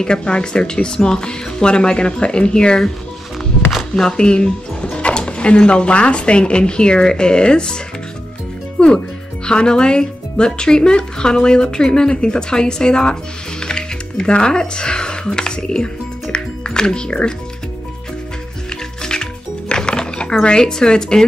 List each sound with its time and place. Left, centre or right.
0.0 s speech: left
3.9 s speech: left
8.7 s music: left
9.5 s speech: left
19.7 s music: centre
20.4 s speech: centre